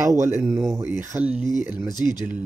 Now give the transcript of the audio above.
حاول انه يخلي المزيج.